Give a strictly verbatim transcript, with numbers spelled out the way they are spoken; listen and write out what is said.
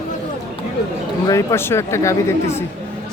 আমরা এই পাশেও একটা গাভী দেখতেছি।